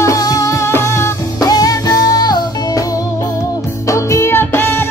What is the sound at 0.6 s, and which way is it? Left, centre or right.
Music, left.